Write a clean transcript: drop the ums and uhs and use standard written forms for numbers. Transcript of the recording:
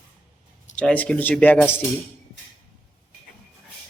40 किलोची बॅग असते ही.